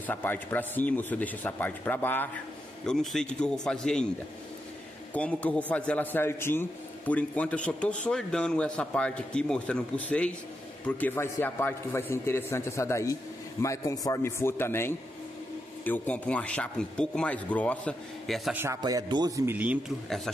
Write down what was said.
Essa parte para cima ou se eu deixo essa parte para baixo. Eu não sei o que que eu vou fazer ainda. Como que eu vou fazer ela certinho. Por enquanto eu só tô soldando essa parte aqui, mostrando para vocês, porque vai ser a parte que vai ser interessante essa daí. Mas conforme for também, eu compro uma chapa um pouco mais grossa. Essa chapa é 12 milímetros. Essa